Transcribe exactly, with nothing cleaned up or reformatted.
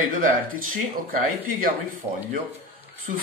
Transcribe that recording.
I due vertici, ok, pieghiamo il foglio sul